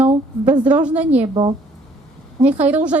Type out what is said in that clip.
W bezdrożne niebo. Niechaj róże.